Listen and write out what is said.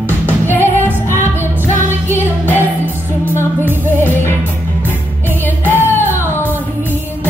Yes, I've been trying to get a message to my baby, and you know he's